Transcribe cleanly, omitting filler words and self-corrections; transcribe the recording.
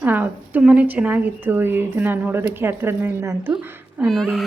ತುಂಬಾ ಚೆನ್ನಾಗಿತ್ತು ಇದನ್ನು ನೋಡೋದಕ್ಕೆ ಹತ್ರದಿಂದ ಅಂತೂ. ನೋಡಿ.